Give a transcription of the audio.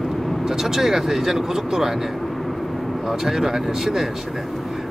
자, 천천히 가세요. 이제는 고속도로 아니에요. 자유로 아니에요. 시내예요, 시내.